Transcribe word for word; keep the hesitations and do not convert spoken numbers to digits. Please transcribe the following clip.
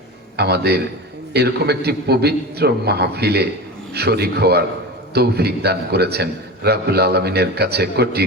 আমাদের এরকম একটি পবিত্র মাহফিলে শরিক হওয়ার তৌফিক দান করেছেন। রাব্বুল আলমিনের কাছে কোটি।